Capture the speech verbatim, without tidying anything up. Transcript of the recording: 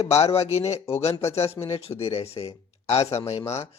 બાર વાગીને ઓગણપચાસ મિનિટ સુધી રહેશે. આ સમયમાં.